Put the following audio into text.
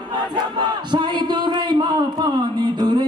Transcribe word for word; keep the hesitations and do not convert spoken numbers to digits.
साई दुरैमा पनि दुरै।